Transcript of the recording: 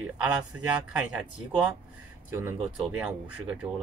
阿拉斯加看一下极光，就能够走遍50个州了。